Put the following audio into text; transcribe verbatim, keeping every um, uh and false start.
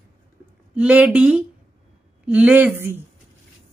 Lady, lazy.